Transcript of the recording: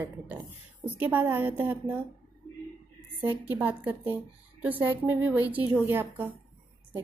होता है। उसके बाद आ जाता है अपना सेक की बात करते हैं, तो सेक में भी वही चीज़ हो गया आपका।